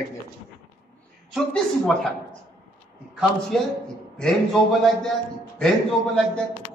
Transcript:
Magnetic. So this is what happens. It comes here, it bends over like that, it bends over like that.